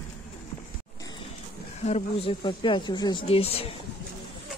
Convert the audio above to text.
Арбузы по 5 уже здесь.